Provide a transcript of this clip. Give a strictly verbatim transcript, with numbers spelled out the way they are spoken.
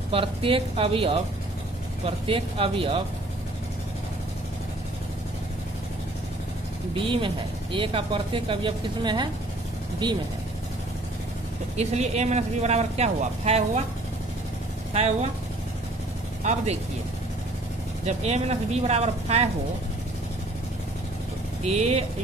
प्रत्येक अवयव प्रत्येक अवयव बी में है, ए का प्रत्येक अवयव किस में है, बी में है, तो इसलिए ए माइनस बी बराबर क्या हुआ, फाइव हुआ, फाइव हुआ। अब देखिए जब ए माइनस बी बराबर फाइव हो तो ए।